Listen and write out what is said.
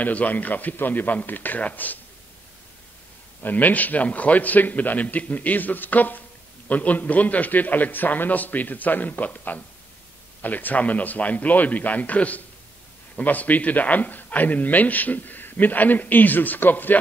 So ein Graffito an die Wand gekratzt. Ein Mensch, der am Kreuz hängt mit einem dicken Eselskopf und unten drunter steht, Alexamenos betet seinen Gott an. Alexamenos war ein Gläubiger, ein Christ. Und was betet er an? Einen Menschen mit einem Eselskopf, der